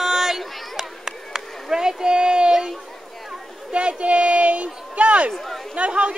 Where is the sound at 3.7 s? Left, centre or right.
Right.